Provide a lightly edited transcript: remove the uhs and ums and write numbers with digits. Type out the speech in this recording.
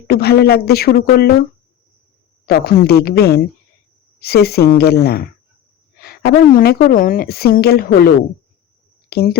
একটু ভালো লাগতে শুরু করলো, তখন দেখবেন সে সিঙ্গেল না। আবার মনে করুন সিঙ্গেল হলেও কিন্তু।